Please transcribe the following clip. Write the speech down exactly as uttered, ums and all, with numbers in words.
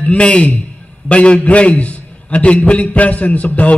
May, by your grace and the indwelling presence of the Holy